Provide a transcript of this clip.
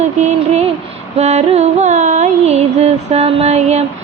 வருகின்றேன் வருவாய் இது சமயம்.